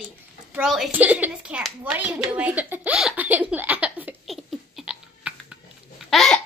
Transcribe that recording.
Bro, if you turn this camera, what are you doing? I'm laughing.